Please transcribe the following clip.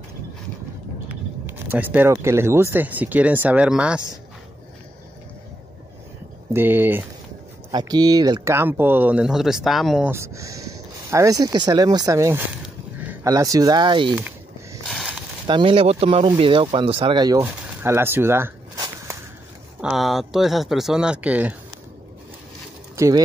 Espero que les guste. Si quieren saber más de aquí, del campo donde nosotros estamos. A veces que salimos también a la ciudad, y también le voy a tomar un video cuando salga yo a la ciudad. A todas esas personas que